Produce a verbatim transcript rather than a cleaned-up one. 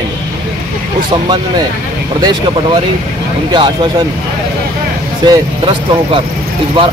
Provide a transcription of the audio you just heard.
उस संबंध में प्रदेश के पटवारी उनके आश्वासन से त्रस्त होकर इस बार।